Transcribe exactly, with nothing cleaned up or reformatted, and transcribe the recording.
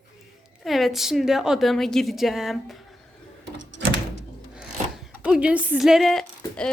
Evet, şimdi odama gireceğim. Bugün sizlere